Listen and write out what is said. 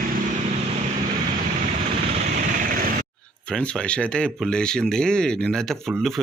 Friends, వైష అయితే ఇప్పుడు లేచింది. నిన్నైతే ఫుల్.